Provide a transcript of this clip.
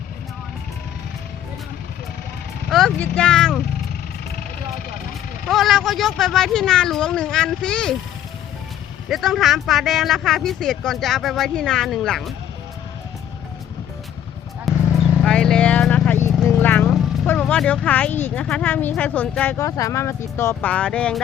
เออหยิดยาง โอ้เราก็ยกไปไว้ที่นาหลวงหนึ่งอันสิ เดี๋ยวต้องถามป่าแดงราคาพิเศษก่อนจะเอาไปไว้ที่นาหนึ่งหลัง ไปแล้วนะคะ อีกหนึ่งหลังเพื่อนบอกว่าเดี๋ยวขายอีกนะคะ ถ้ามีใครสนใจก็สามารถมาติดต่อป่าแดง